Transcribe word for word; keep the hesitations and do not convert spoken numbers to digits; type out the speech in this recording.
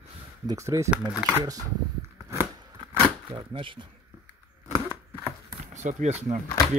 DexRacer, Mobile Shares. Так, значит, соответственно,